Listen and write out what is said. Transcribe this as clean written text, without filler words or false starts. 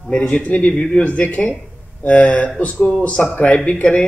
मेरी जितनी भी वीडियोस देखें उसको सब्सक्राइब भी करें।